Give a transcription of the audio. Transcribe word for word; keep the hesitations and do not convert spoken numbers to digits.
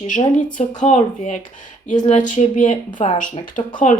Jeżeli cokolwiek jest dla Ciebie ważne, ktokolwiek